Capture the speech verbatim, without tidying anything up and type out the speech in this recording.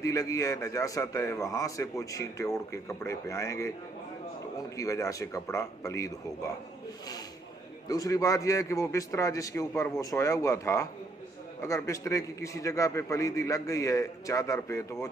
लगी है, नजासत है, वहाँ से कोई छींटे उड़ के कपड़े पे आएंगे तो उनकी वजह से कपड़ा पलीद होगा। दूसरी बात यह है कि वो बिस्तरा जिसके ऊपर वो सोया हुआ था, अगर बिस्तरे की किसी जगह पे पलीदी लग गई है चादर पे, तो वो।